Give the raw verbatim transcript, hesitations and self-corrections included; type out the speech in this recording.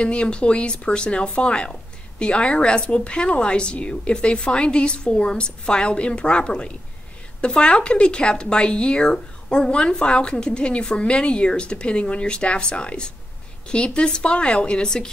In the employee's personnel file. The I R S will penalize you if they find these forms filed improperly. The file can be kept by year, or one file can continue for many years depending on your staff size. Keep this file in a secure